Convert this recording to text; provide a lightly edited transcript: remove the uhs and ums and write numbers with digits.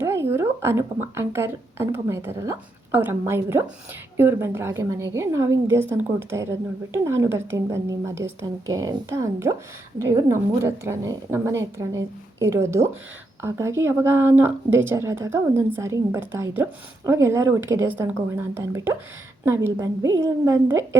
ಇವರು ಅನುಪಮ, ಆ್ಯಂಕರ್ ಅನುಪಮ ಇದ್ದಾರಲ್ಲ, ಅವರಮ್ಮ ಇವರು. ಇವ್ರು ಬಂದರು ಹಾಗೆ ಮನೆಗೆ. ನಾವು ಹಿಂಗೆ ದೇವಸ್ಥಾನಕ್ಕೆ ಹೊರಡ್ತಾ ಇರೋದು ನೋಡಿಬಿಟ್ಟು ನಾನು ಬರ್ತೀನಿ ಬನ್ನಿಮ್ಮ ದೇವಸ್ಥಾನಕ್ಕೆ ಅಂತ ಅಂದರು. ಅಂದರೆ ಇವರು ನಮ್ಮೂರ ಹತ್ರನೇ, ನಮ್ಮ ಮನೆ ಹತ್ರನೇ ಇರೋದು. ಹಾಗಾಗಿ ಯಾವಾಗಾನ ಬೇಜಾರಾದಾಗ ಒಂದೊಂದು ಸಾರಿ ಹಿಂಗೆ ಬರ್ತಾಯಿದ್ರು. ಅವಾಗ ಎಲ್ಲರೂ ಒಟ್ಟಿಗೆ ದೇವಸ್ಥಾನಕ್ಕೆ ಹೋಗೋಣ ಅಂತ ಅಂದ್ಬಿಟ್ಟು ನಾವಿಲ್ಲಿ ಬಂದ್ವಿ. ಇಲ್ಲಿ ಬಂದರೆ.